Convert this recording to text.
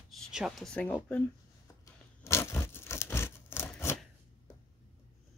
Just chop this thing open.